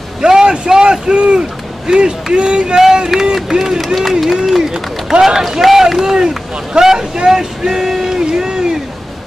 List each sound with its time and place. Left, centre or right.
0.3 s a man's voice: centre
4.3 s speech: centre